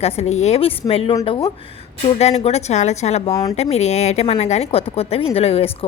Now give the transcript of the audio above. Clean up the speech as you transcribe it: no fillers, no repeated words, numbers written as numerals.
అసలు ఏవి స్మెల్ ఉండవు, చూడడానికి కూడా చాలా చాలా బాగుంటాయి. మీరు ఏ ఐటమ్ అన్నా కానీ కొత్త కొత్తవి ఇందులో వేసుకోవచ్చు.